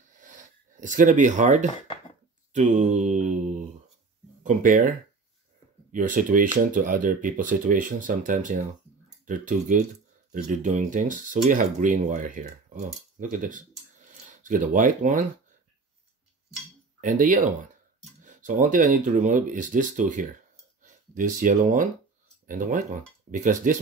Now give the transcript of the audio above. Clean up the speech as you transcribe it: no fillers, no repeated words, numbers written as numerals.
It's going to be hard to compare your situation to other people's situation. Sometimes, they're too good. They're doing things. So we have green wire here. Oh, look at this. Let's get the white one and the yellow one. So only thing I need to remove is these two here. This yellow one and the white one. Because this